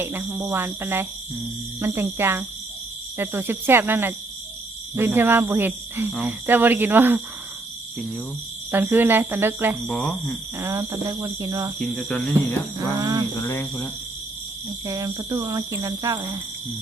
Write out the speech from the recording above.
กนะบ่หวานปานใด มันจางๆ แต่ตัวแซ่บๆนั่นน่ะ ตื่นขึ้นมาบ่เห็น เอ้า แต่บ่ได้กินบ่ กินอยู่ ตอนคืนเลย ตอนดึกเลย บ่ อ๋อ ตอนดึกบ่ได้กินบ่ กินแต่ตอนนี้นี่แหละ ว่างนี่ตอนแลงพุ้นละ โอเค อันประตูเอามากินตอนเช้านะ